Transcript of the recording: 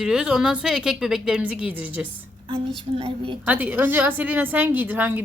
Ondan sonra erkek bebeklerimizi giydireceğiz. Anne hiç bunları büyük. Hadi önce Aselina sen giydir hangi